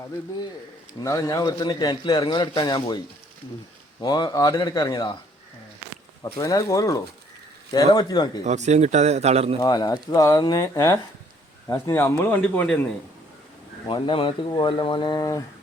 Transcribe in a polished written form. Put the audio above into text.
എന്നാലും ഞാൻ ഒരുത്തന്നെ കിണറ്റിൽ ഇറങ്ങാനെടുക്കാൻ ഞാൻ പോയി. ആടിനെടുക്കാൻ ഇറങ്ങിയതാ. 10-16 കോലുള്ളൂ, കേറാൻ പറ്റില്ല എനിക്ക്. ഓക്സിജൻ കിട്ടാതെ തളർന്ന്. ആ ലാസ്റ്റ് തളർന്ന്. ലാസ്റ്റ് നമ്മൾ വണ്ടി പോകേണ്ടി വന്നേ. മോന്റെ മേത്തേക്ക് പോവല്ലേ മോനെ.